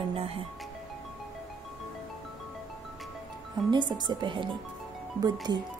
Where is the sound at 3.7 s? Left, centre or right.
Centre.